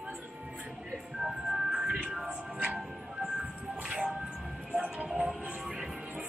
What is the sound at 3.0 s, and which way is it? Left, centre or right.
Music, right.